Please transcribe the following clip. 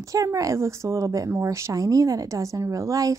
Camera, it looks a little bit more shiny than it does in real life.